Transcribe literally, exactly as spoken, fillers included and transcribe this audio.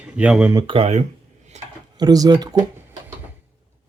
Я вимикаю розетку.